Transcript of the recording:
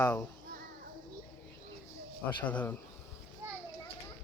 অসাধারণ।